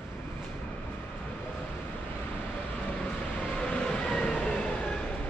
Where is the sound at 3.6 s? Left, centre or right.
Left.